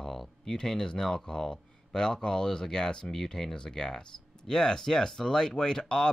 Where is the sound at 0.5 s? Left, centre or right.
Centre.